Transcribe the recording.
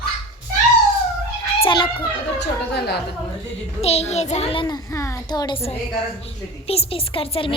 चला खूप. छोटं झालं आता. ते हे झालं ना, हां, थोडंसं पीस पीस कर. चल मी.